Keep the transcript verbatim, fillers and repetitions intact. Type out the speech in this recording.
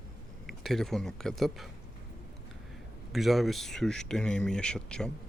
Telefonu katıp güzel bir sürüş deneyimi yaşatacağım.